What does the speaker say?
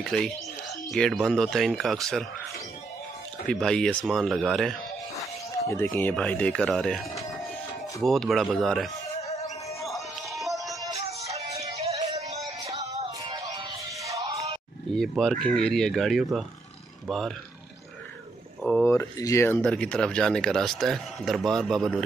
रही। गेट बंद होता है इनका अक्सर। अभी भाई ये सामान लगा रहे हैं, ये देखें ये भाई लेकर आ रहे हैं। बहुत बड़ा बाज़ार है। ये पार्किंग एरिया है गाड़ियों का बाहर, और ये अंदर की तरफ जाने का रास्ता है दरबार बाबा नूरी।